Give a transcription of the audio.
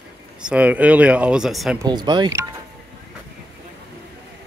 So earlier I was at St. Paul's Bay.